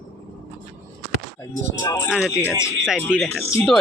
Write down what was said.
আচ্ছা ঠিক আছে, সাইড দিয়ে দেখাচ্ছি। তো।